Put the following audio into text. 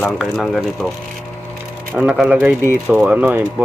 Lang kayo ng ganito. Ang nakalagay dito, ano,